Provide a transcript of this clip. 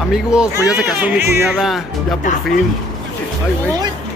Amigos, pues ya se casó mi cuñada, ya por fin. Ay, güey.